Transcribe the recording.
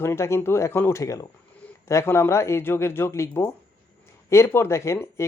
ধ্বনিটা কিন্তু এখন উঠে গেল। তো এখন আমরা এই যোগের যোগ লিখব। এরপর দেখেন।